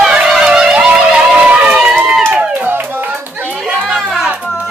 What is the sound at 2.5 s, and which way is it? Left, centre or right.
Music, right.